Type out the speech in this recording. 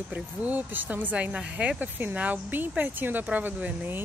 Prevup, estamos aí na reta final, bem pertinho da prova do Enem.